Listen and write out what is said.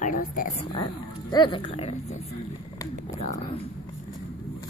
Card of this one. There's a card of this one.